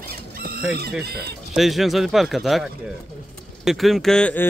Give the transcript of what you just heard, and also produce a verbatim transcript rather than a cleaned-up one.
Sześć dyszek. sześćdziesiąt złotych parka, tak? Tak jest. Krymkę.